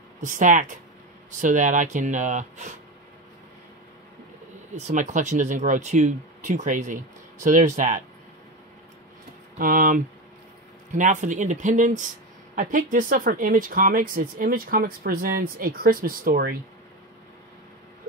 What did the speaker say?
The stack so that I can, so my collection doesn't grow too crazy. So there's that. Now for the independents, I picked this up from Image Comics. It's Image Comics Presents A Christmas Story.